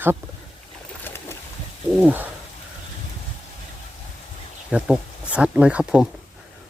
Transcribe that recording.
ครับ โอ้ อย่าตกซัดเลยครับผม